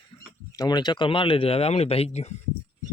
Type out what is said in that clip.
હમણાં ચક્કર મારી લીધું, હવે હમણાં ભાગી ગયું.